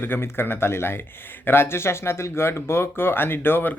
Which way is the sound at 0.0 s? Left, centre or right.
Left.